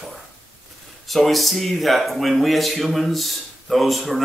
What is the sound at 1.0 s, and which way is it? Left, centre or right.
A man's voice, centre.